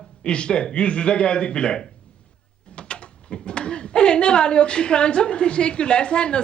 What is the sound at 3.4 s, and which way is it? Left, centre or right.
A woman's voice, left.